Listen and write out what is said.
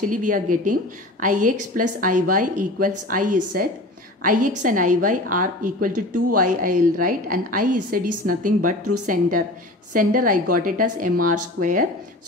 Actually we are getting Ix plus Iy equals Iz. Ix and Iy are equal to 2i, I will write, and Iz is nothing but through center. Center I got it as mr square.